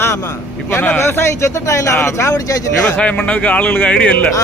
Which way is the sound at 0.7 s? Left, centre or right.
Left.